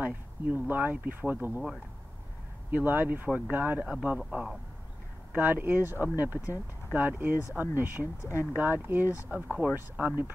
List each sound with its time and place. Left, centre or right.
0.0 s speech: right
2.7 s speech: right
5.3 s speech: right
8.2 s speech: left
8.5 s speech: right